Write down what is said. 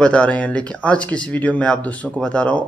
बता रहे हैं, लेकिन आज की इस वीडियो में आप दोस्तों को बता रहा हूँ।